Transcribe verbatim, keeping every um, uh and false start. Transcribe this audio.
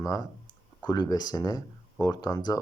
Kulübesini ortanca.